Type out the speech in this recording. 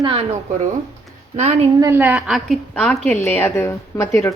ನಾನು ಕೊರು ನಾನು ಇನ್ನೆಲ್ಲ ಆಕೆಲ್ಲೆ ಅದು ಮತ್ತಿ.